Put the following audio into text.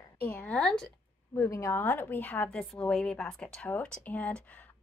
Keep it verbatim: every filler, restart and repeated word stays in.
And moving on, we have this Loewe basket tote, and